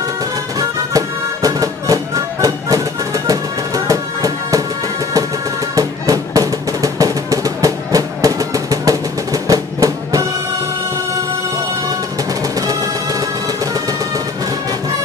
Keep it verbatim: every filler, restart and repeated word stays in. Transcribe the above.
(no speech)